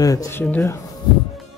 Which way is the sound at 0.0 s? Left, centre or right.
Centre.